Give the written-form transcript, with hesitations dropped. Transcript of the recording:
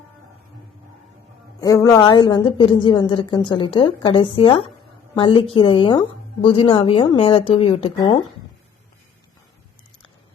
எவ்வளோ ஆயில் வந்து பிரிஞ்சு வந்திருக்குன்னு சொல்லிட்டு. கடைசியாக மல்லிக்கீரையும் புதினாவையும் மேலே தூவி விட்டுக்குவோம்.